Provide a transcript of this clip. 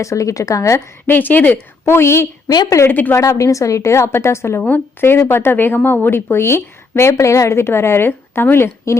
சொல்லிக்கிட்டு இருக்காங்க. டேய் சேது, போய் வேப்பிலை எடுத்துட்டு வாடா அப்படின்னு சொல்லிட்டு அப்பத்தா சொல்லவும் சேது பார்த்தா வேகமா ஓடி போய் வேப்பிலையெல்லாம் எடுத்துட்டு வராரு. தமிழ், இனி